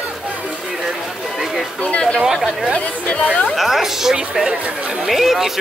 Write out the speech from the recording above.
They get to Want to walk under us? Will you fit? Maybe if